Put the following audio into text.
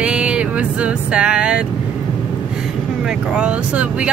It was so sad. Oh my god. So we